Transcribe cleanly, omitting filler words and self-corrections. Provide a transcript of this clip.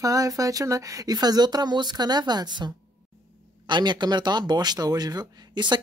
5, 5, 2, 9. E fazer outra música, né, Watson? Ai, minha câmera tá uma bosta hoje, viu? Isso aqui.